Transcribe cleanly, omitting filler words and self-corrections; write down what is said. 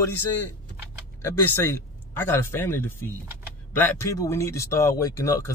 What he said? That bitch say, I got a family to feed. Black people, we need to start waking up, because